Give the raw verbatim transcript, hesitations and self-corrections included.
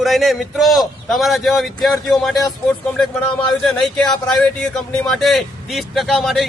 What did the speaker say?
રહીને મિત્રો, તમારા જેવા વિદ્યાર્થીઓ માટે આ સ્પોર્ટ્સ કોમ્પ્લેક્સ બનાવવામાં આવ્યું છે, નહીં કે આ પ્રાઇવેટ કંપની માટે ત્રીસ ટકા માટે.